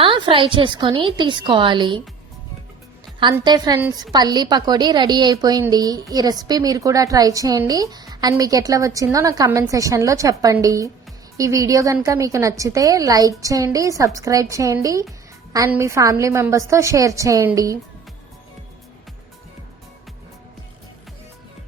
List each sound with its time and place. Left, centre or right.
0.0 s a woman's voice: right
3.2 s a woman's voice: centre